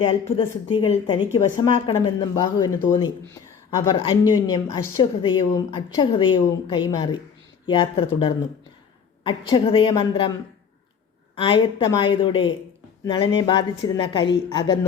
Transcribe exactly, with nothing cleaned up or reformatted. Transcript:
അത്ഭുത സിദ്ധികൾ തനിക്ക് വശമാക്കണമെന്നും ബാഹുകന് തോന്നി. അവർ അന്യോന്യം അശ്വഹൃദയവും അക്ഷഹൃദയവും കൈമാറി യാത്ര തുടർന്നു. അക്ഷഹൃദയമന്ത്രം ആയത്തമായതോടെ നളനെ ബാധിച്ചിരുന്ന കലി അകന്നു.